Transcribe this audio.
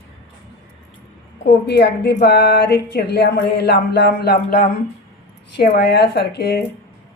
कोबी अगदी बारीक चिरल्यामुळे लांब लांब लांब लांब शेवयासारखे.